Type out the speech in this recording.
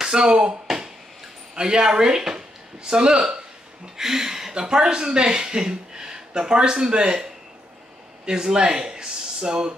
So, are y'all ready? So look, the person that is last. So.